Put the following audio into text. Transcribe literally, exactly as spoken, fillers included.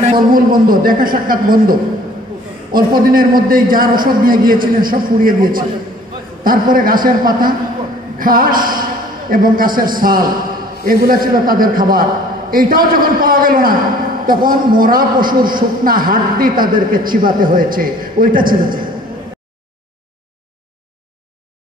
ফলমূল বন্ধ, দেখা সাক্ষাৎ বন্ধ। অল্প দিনের মধ্যেই যা রসদ নিয়ে গিয়েছিলেন সব পুড়িয়ে দিয়েছে। তারপরে গাছের পাতা, ঘাস এবং গাছের ছাল, এগুলা ছিল তাদের খাবার। এইটাও যখন পাওয়া গেল না, তখন মরা পশুর শুকনা হাড্ডি তাদেরকে চিবাতে হয়েছে। ওইটা ছিল যে।